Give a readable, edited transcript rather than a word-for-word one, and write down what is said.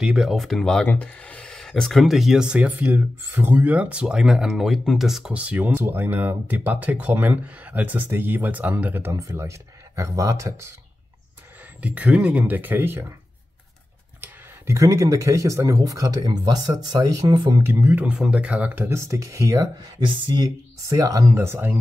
Stäbe auf den Wagen. Es könnte hier sehr viel früher zu einer erneuten Diskussion, zu einer Debatte kommen, als es der jeweils andere dann vielleicht erwartet. Die Königin der Kelche. Die Königin der Kelche ist eine Hofkarte im Wasserzeichen. Vom Gemüt und von der Charakteristik her ist sie sehr anders.